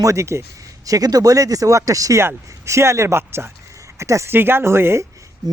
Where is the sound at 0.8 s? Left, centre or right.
Right.